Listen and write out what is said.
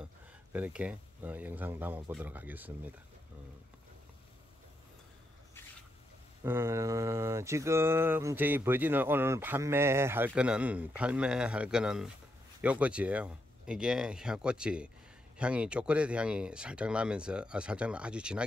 그렇게 영상 담아 보도록 하겠습니다. 지금 저희 버진을 오늘 판매할 거는 요 꽃이에요. 이게 꽃이 향이 초콜릿 향이 살짝 나면서, 살짝 아주 진하게.